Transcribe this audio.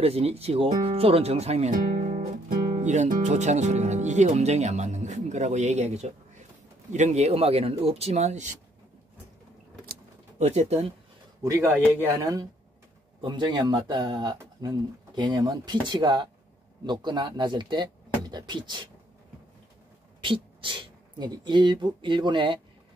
떨어지고 솔은 정상이면 이런 좋지 않은 소리가 나요. 이게 음정이 안 맞는 거라고 얘기하겠죠. 이런 게 음악에는 없지만 어쨌든 우리가 얘기하는 음정이 안 맞다는 개념은 피치가 높거나 낮을 때입니다. 피치. 피치. 1분에